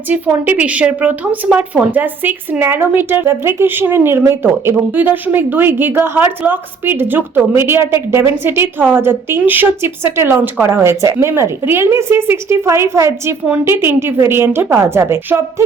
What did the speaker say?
ফোনটি বিশ্বের প্রথম স্মার্টফোন যা 6 ন্যানোমিটার ফ্যাব্রিকেশনে নির্মিত এবং 2.2 gigahertz clock speed যুক্ত মিডিয়াটেক ডাইমেনসিটি 6300 চিপসেটে লঞ্চ করা হয়েছে। Memory: Realme C65 5G ফোনটি তিনটি ভেরিয়েন্টে পাওয়া যাবে। সব থেকে